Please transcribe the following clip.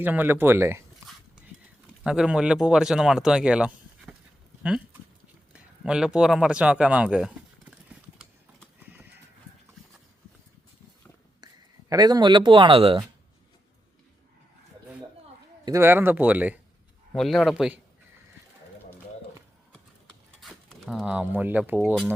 മുല്ലപ്പൂവല്ലേ? നമുക്കൊരു മുല്ലപ്പൂ പറിച്ചൊന്ന് മണത്ത് നോക്കിയാലോ? മുല്ലപ്പൂ ഒരെണ്ണം പറിച്ച് നോക്കാം നമുക്ക്. എടാ, ഇത് മുല്ലപ്പൂവാണോ? ഇത് വേറെന്താ പൂവല്ലേ? മുല്ല എവിടെ പോയി? ആ, മുല്ലപ്പൂ ഒന്നും.